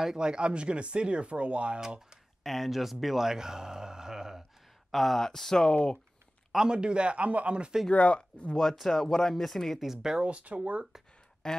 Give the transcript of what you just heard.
Like, I'm just gonna sit here for a while and just be like, so I'm gonna do that. I'm gonna figure out what I'm missing to get these barrels to work.